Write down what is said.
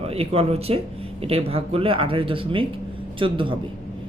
Equal হচ্ছে, এটাকে ভাগ করলে 28.14 হবে।